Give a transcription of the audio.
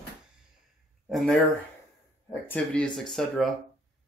and their activities, etc.